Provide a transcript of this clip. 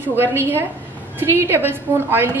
Sugar ली है, 3 tablespoon oil.